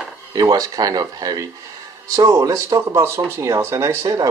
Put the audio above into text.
It was kind of heavy. So let's talk about something else. And I said I